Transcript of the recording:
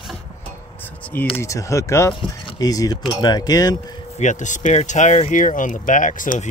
So it's easy to hook up, easy to put back in. We got the spare tire here on the back, so if